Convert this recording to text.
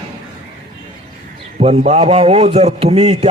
पण बाबा हो, जर तुम्ही त्या